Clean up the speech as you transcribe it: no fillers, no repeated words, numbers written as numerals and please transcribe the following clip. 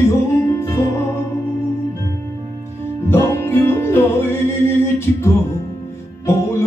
Hung phong nong yu loi chi ko.